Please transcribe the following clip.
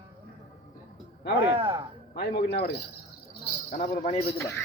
நான் மாய மோகினி நான் பாடுங்க. கண்ணாபுரம் பணியை போச்சுல.